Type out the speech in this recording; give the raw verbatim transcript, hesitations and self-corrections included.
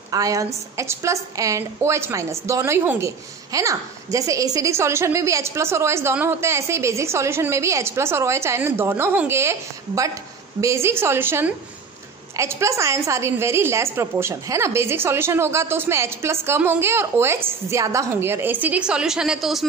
Ions H plus and O H minus दोनों ही होंगे, है ना। जैसे एसिडिक सॉल्यूशन में भी H plus और O H दोनों होते हैं, ऐसे ही बेसिक सॉल्यूशन में भी H plus और O H ion दोनों होंगे, but basic solution H plus ions are in very less proportion, है ना। बेसिक सॉल्यूशन होगा तो उसमें H plus कम होंगे और O H ज्यादा होंगे, और एसिडिक सॉल्यूशन है तो उसमें।